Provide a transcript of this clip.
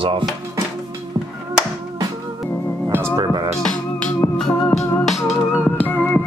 Off. That's pretty badass.